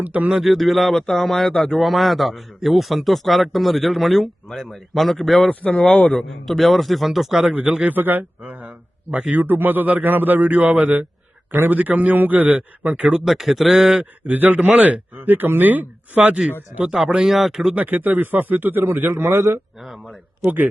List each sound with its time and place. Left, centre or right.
0.0 s speech: right
0.4 s a man's voice: centre
5.5 s a man's voice: left
6.5 s a man's voice: centre
7.5 s speech: right
7.9 s speech: right
13.2 s a man's voice: centre
14.0 s speech: right
16.9 s speech: centre
17.7 s speech: right
19.1 s a man's voice: right